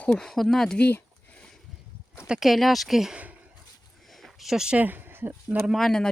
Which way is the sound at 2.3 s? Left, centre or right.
Centre.